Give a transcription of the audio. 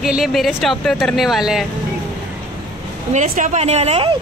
के लिए मेरे स्टॉप पे उतरने वाले हैं। मेरा स्टॉप आने वाला है।